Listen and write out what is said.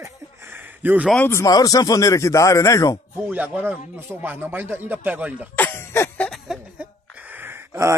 E o João é um dos maiores sanfoneiros aqui da área, né, João? Fui, agora não sou mais não, mas ainda pego ainda.